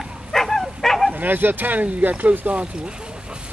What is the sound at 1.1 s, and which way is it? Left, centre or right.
Speech, right.